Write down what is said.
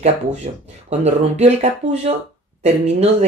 capullo. Cuando rompió el capullo, terminó de